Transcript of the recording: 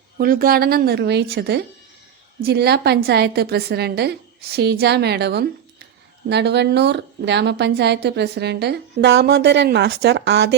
ഉദ്ഘാടനം നിർവഹിച്ചത് ജില്ലാ പഞ്ചായത്ത് പ്രസിഡന്റ് ഷീജ മേഡവും നടുവണ്ണൂർ ഗ്രാമപഞ്ചായത്ത് പ്രസിഡന്റ് ദാമോദരൻ മാസ്റ്റർ ആദ്യ